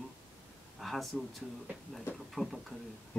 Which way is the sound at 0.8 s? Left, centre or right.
Centre.